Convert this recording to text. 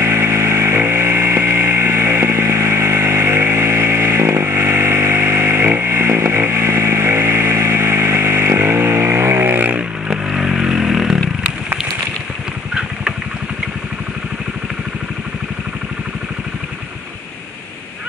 (no speech)